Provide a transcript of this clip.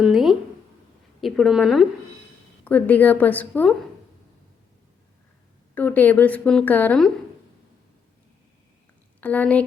ఉంది. ఇప్పుడు మనం కొద్దిగా పసుపు, 2 టేబుల్ స్పూన్ కారం, అలానే.